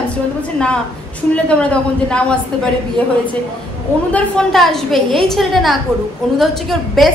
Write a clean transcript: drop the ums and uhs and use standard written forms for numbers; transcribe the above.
শ্রীমন্ত বলছে না, শুনলে তোমরা তখন যে নাও আসতে পারে, বিয়ে হয়েছে। অনুদার ফোনটা আসবে, এই ছেলেটা না করুক। অনুদা হচ্ছে কি ওর বেস্ট।